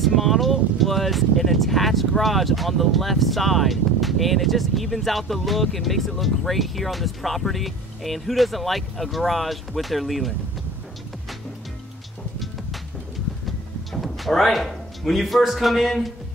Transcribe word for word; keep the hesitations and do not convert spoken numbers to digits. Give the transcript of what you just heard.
This model was an attached garage on the left side, and it just evens out the look and makes it look great here on this property. And who doesn't like a garage with their Leland? All right, when you first come in,